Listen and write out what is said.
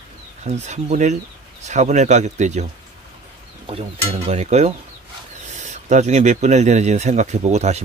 한 3분의 1, 4분의 1 가격 되죠. 그 정도 되는 거니까요. 나중에 몇 분의 1 되는지는 생각해보고 다시.